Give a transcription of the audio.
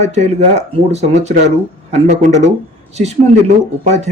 ఉపాధ్యాయులుగా 3 సంవత్సరాలు హన్మకొండలో శిశుమందిర్లో.